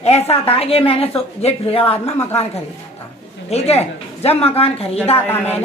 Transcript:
ऐसा था कि मैंने ये फिरोजाबाद में मकान खरीदा था, ठीक है। जब मकान खरीदा था मैंने।